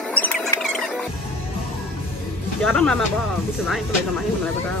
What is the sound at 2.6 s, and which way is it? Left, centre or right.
Speech, centre.